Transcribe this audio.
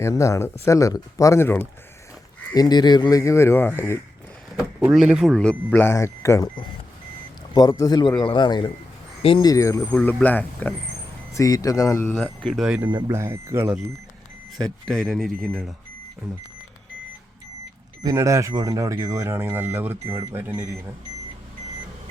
എന്നാണ് സെല്ലർ പറഞ്ഞിട്ടുള്ളത്. ഇൻറ്റീരിയറിലേക്ക് വരുവാണെങ്കിൽ ഉള്ളിൽ ഫുള്ള് ബ്ലാക്കാണ്. പുറത്ത് സിൽവർ കളറാണെങ്കിലും ഇൻറ്റീരിയറിൽ ഫുള്ള് ബ്ലാക്കാണ്. സീറ്റൊക്കെ നല്ല കിടുവായിട്ട് തന്നെ ബ്ലാക്ക് കളറിൽ സെറ്റായിട്ട് തന്നെ ഇരിക്കുന്നുണ്ടോ കണ്ടോ. പിന്നെ ഡാഷ് ബോർഡിന്റെ അവിടേക്കൊക്കെ വരുവാണെങ്കിൽ നല്ല വൃത്തിയെടുപ്പായിട്ട് തന്നെ ഇരിക്കുന്നത്.